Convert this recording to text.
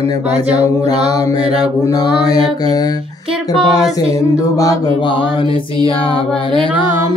भजऊँ राम रघुनायक। कृपा सिंधु भगवान सियावर राम।